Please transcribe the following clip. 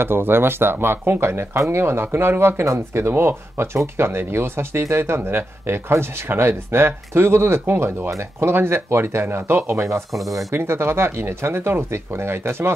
がとうございました。まあ今回ね、還元はなくなるわけなんですけども、まあ長期間ね、利用させていただいたんでね、感謝しかないですね。ということで、今回の動画はね、こんな感じで終わりたいなと思います。この動画が役に立った方は、いいね、チャンネル登録ぜひお願いいたします。